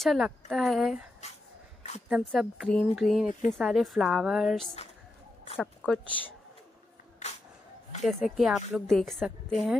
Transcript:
अच्छा लगता है एकदम सब ग्रीन ग्रीन, इतने सारे फ्लावर्स, सब कुछ, जैसे कि आप लोग देख सकते हैं।